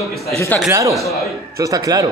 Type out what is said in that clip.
Eso está claro. Eso está claro.